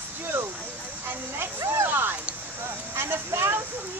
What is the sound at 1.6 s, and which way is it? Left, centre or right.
Speech, right.